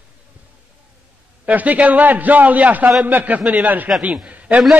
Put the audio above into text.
E shtike në dhe gjallë jashtë Mekës me një vend shkretinë. E mloj.